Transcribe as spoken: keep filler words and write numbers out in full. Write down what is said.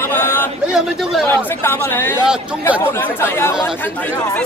啊？你係咪中國人？唔識答啊你！啊，中國人都唔識答啊！ One country two.